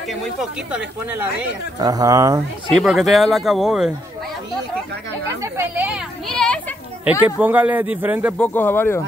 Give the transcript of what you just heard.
Que muy poquito les pone la de ella. Ajá. Sí, porque este ya la acabó, ve. Sí, es que cargan Es que se pelean. Mire ese. Es que póngale diferentes pocos a varios.